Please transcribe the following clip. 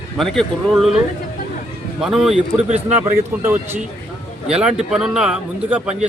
మనకి కుర్రోళ్ళు మనం ఎప్పుడు పిలిచినా పరిగెత్తుకుంటూ వచ్చి ఎలాంటి పనున్నా ముందుగా పనిచేసే.